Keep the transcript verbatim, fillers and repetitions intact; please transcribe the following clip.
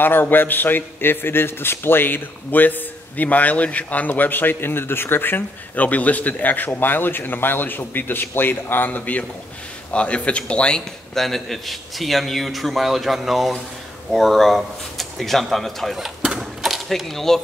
On our website, if it is displayed with the mileage on the website in the description, it'll be listed actual mileage, and the mileage will be displayed on the vehicle. Uh, if it's blank, then it's T M U, true mileage unknown, or uh, exempt on the title. Taking a look